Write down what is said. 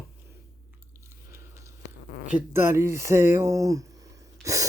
기다리세요.